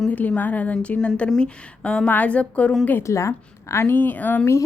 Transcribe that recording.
घेतली महाराजांची. नंतर मी माळजप करून घेतला आणि मी.